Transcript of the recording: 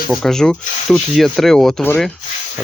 Покажу. Тут є три отвори.